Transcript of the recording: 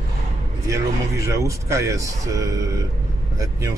Wielu mówi, że Ustka jest letnią